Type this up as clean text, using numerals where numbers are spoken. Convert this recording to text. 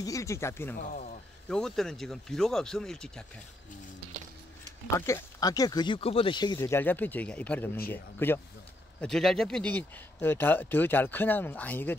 이게 일찍 잡히는 거. 요것들은 지금 비료가 없으면 일찍 잡혀요. 아까 그 집 거보다 색이 더 잘 잡혔죠, 이게 이파리 덮는 게. 그죠? 더 잘 잡히는데 이게 더 잘 크나는 아니거든.